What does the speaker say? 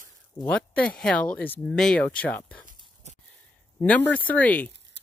What the hell is Mayochup? Number 3.